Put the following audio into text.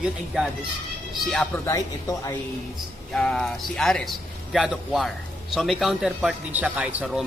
Yun ay goddess. Si Aphrodite, ito ay si Ares, god of war. So may counterpart din siya kahit sa Rome.